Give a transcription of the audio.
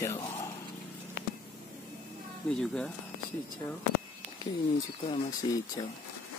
Hijau. Ini juga masih hijau. Oke, ini juga masih hijau.